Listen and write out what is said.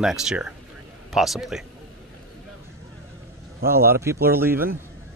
Next year, possibly. Well, a lot of people are leaving.